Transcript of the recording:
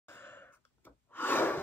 (no speech)